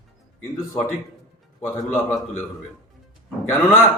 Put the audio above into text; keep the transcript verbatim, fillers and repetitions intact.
কিন্তু সঠিক কথাগুলো আপনারা তুলে ধরবেন, কেননা।